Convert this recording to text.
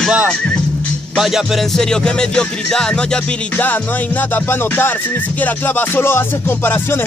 Va. Vaya, pero en serio, qué mediocridad, no hay habilidad, no hay nada para notar. Si ni siquiera clava, solo haces comparaciones.